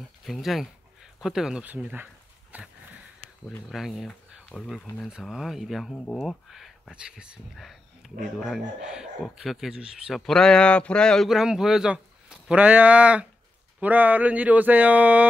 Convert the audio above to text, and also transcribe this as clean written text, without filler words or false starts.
굉장히 콧대가 높습니다. 자, 우리 노랑이 얼굴 보면서 입양 홍보 마치겠습니다. 우리 노랑이 꼭 기억해 주십시오. 보라야, 보라야 얼굴 한번 보여줘. 보라야, 보라 얼른 이리 오세요.